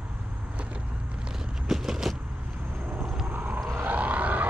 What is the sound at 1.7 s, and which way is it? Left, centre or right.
Vehicle, centre.